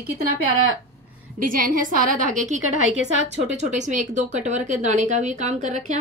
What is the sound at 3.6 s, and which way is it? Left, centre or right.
A woman's voice, right.